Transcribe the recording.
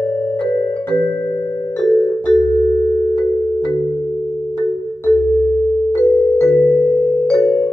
(no speech)